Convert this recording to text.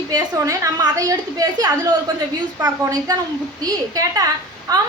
பேசணும், நம்ம அதை எடுத்து பேசி அதில் ஒரு கொஞ்சம் வியூஸ் பார்க்கணும், இதுதான் நம்ம புத்தி. கேட்டால்.